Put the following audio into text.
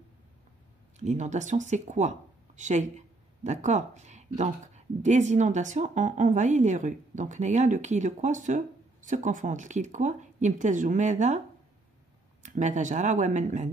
L'inondation, c'est quoi? شيء. D'accord? Donc, des inondations ont envahi les rues. Donc, هنايا le qui, le quoi se confondent. Le qui, le quoi يمتزجوا، ماذا جرى ومن.